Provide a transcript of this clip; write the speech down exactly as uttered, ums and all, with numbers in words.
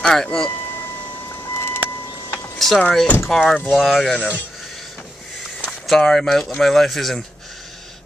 Alright, well, sorry, car vlog, I know. Sorry, my, my life isn't.